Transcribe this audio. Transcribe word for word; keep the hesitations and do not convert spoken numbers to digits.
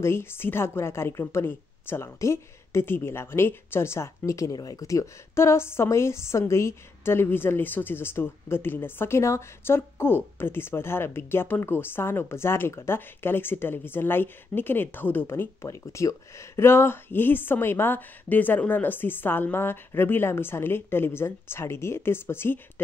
सिधा कुरा कार्यक्रम पनि चलाउँथे। त्यति बेला भने चर्चा निकै नै रहेको थियो। तर समयसँगै टेलिभिजनले सोचे जस्तो गति लिन सकेन। चर्को प्रतिस्पर्धा र विज्ञापनको सानो बजारले गर्दा ग्यालेक्सी टेलिभिजनलाई निकै नै धौधौ पनि परेको थियो। र यही समयमा दुई हजार उनासी सालमा रवि लामिछानेले टेलिभिजन छाडिदिए। त्यसपछि।